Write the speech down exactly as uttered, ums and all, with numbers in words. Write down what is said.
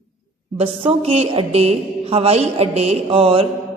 बसों के अड्डे, हवाई अड्डे और।